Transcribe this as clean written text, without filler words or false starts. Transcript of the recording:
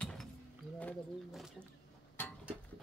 Yine de bu.